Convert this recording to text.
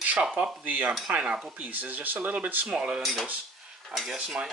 Chop up the pineapple pieces just a little bit smaller than this. I guess my